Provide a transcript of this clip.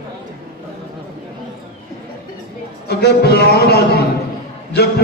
अग्गें बलराम राज जी, जक्खू।